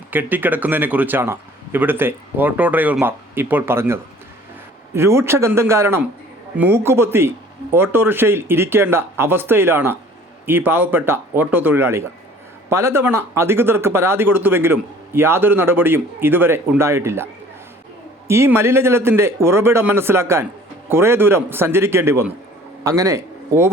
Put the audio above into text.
കെട്ടിക്കിടക്കുന്നതിനെക്കുറിച്ചാണ് ഇവിടുത്തെ ഓട്ടോ ഡ്രൈവർമാർ ഇപ്പോൾ പറഞ്ഞത്. രൂക്ഷഗന്ധം കാരണം മൂക്കുപൊത്തി ഓട്ടോറിക്ഷയിൽ ഇരിക്കേണ്ട അവസ്ഥയിലാണ് ഈ പാവപ്പെട്ട ഓട്ടോ തൊഴിലാളികൾ. പലതവണ അധികൃതർക്ക് പരാതി കൊടുത്തുവെങ്കിലും യാതൊരു നടപടിയും ഇതുവരെ ഉണ്ടായിട്ടില്ല. ഈ മലിനജലത്തിന്റെ ഉറവിടം മനസ്സിലാക്കാൻ കുറേ ദൂരം സഞ്ചരിക്കേണ്ടി വന്നു. അങ്ങനെ.